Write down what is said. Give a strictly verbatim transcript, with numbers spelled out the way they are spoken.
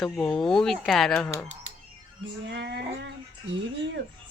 તો બહુ વિચાર હ.